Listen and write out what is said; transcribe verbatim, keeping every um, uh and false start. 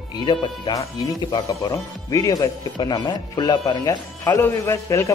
இதை பற்றி தான் இன்னைக்கு பார்க்க போகிறோம். வீடியோவை ஸ்கிப் பண்ணாமல் ஃபுல்லாக பாருங்கள். Hello viewers, welcome.